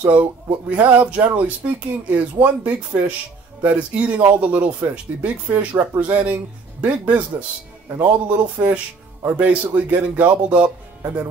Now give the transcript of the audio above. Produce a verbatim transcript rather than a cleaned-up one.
So what we have, generally speaking, is one big fish that is eating all the little fish. The big fish representing big business, and all the little fish are basically getting gobbled up, and then